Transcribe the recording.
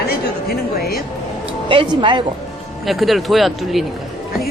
안 해줘도 되는 거예요? 빼지 말고 그냥 그대로 둬야 뚫리니까. 아니.